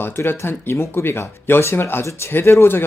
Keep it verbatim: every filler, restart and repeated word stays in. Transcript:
뚜렷한 이목구비가 여심을 아주 제대로 저격.